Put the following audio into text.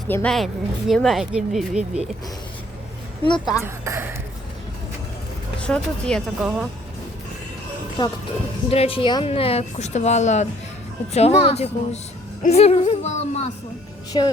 Знімайте, знімайте, бі-бі-бі. Ну так. Що тут є такого? Так, до речі, я не куштувала цього от Масло. якогось. Я куштувала масло. Ще.